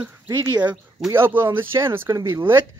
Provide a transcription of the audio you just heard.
Video we upload on this channel is going to be lit.